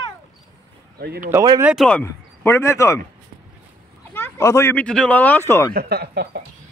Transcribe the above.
Oh, what happened that time? What happened that time? I thought you meant to do it like last time.